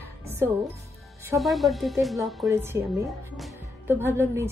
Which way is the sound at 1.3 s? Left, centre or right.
Centre.